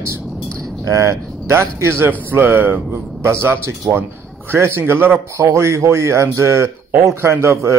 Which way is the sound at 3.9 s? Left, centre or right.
Right.